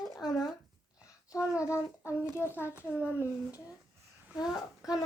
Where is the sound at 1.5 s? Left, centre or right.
Centre.